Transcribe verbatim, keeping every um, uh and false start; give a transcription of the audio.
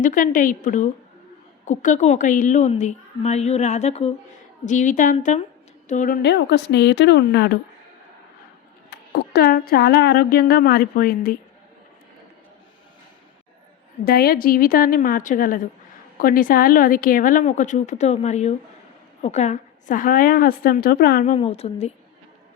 ఎందుకంటే ఇప్పుడు కుక్కకు ఒక ఇల్లు ఉంది మరియు రాధకు జీవితాంతం తోడుండే ఒక స్నేహితుడు ఉన్నాడు. కుక్క చాలా ఆరోగ్యంగా మారిపోయింది. దయ జీవితాన్ని మార్చగలదు. కొన్నిసార్లు అది కేవలం ఒక చూపుతో మరియు ఒక సహాయ హస్తంతో ప్రారంభమవుతుంది.